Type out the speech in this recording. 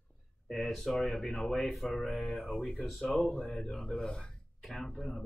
Sorry, I've been away for a week or so, doing a bit of camping, a